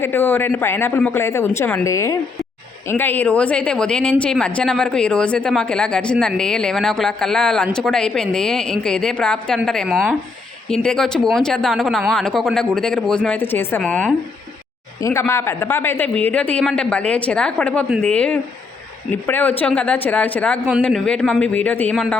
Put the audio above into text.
ఇటు రెండు పైనాపిల్ ముక్కలు అయితే ఉంచామండి. ఇంకా ఈ రోజు అయితే ఉదయం నుంచి మధ్యాహ్నం వరకు ఈ రోజు అయితే మాకు ఇలా గడిచిందండి. 11 o'clock కల్లా లంచ్ కూడా అయిపోయింది. ఇంకా ఇదే ప్రాప్తి అంటారేమో, ఇంటికి వచ్చి భోజనం చేద్దాం అనుకున్నాము. అనుకోకుండా గుడి దగ్గర భోజనం అయితే చేసాము. ఇంకా మా పెద్ద పాప అయితే వీడియో తీయమంటే భలే చిరాకు పడిపోతుంది. ఇప్పుడే వచ్చాం కదా, చిరాకు చిరాకుగా ఉంది, నువ్వేటి మమ్మీ వీడియో తీయమంటావు.